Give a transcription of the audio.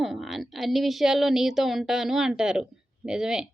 అన్ని విషయాల్లో నీతో ఉంటాను అంటారు. నిజమే.